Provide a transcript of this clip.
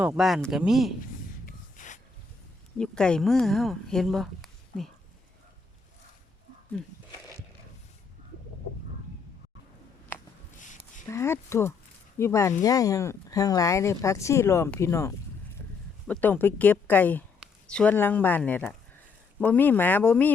อกบ้านก็มี อยู่ใกล้มือเฮาเห็นบ่นี่ ปาดโธ่อยู่บ้านยายหังหลายเลยผักชีล้อมพี่น้อง บ่ต้องไปเก็บไกล สวนหลังบ้านนี่ล่ะ บ่มีหมาบ่มี